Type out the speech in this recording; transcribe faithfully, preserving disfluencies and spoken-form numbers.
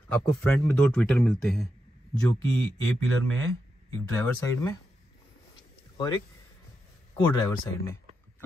आपको फ्रंट में दो ट्वीटर मिलते हैं जो कि ए पिलर में है, एक ड्राइवर साइड में और एक को ड्राइवर साइड में।